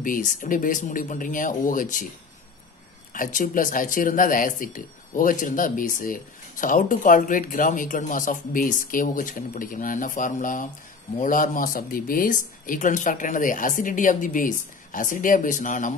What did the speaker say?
Base. எப்படி base முடிவு பண்ணுறீங்க? OH, H plus H இருந்தால் அது ஆசிட், OH இருந்தால் base. So how to calculate gram equivalent mass of base? KOH கண்டுபிடிக்கணும். என்ன formula? Molar mass of the base, equivalence factor என்னது? Acidity of the base. Acidity of பேஸ்னா.